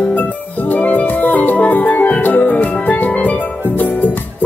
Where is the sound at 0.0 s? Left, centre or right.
Left.